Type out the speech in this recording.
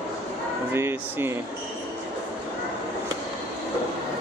Ver se.